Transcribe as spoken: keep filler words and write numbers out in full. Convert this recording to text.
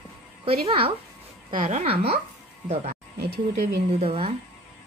କରିବା ଆଉ ତାର ନାମ ଦେବା। ଏଠି ଗୋଟେ ବିନ୍ଦୁ ଦେବା।